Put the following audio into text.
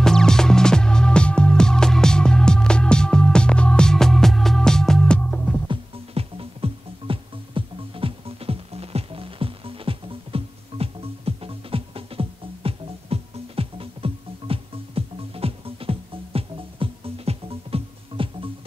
(no speech)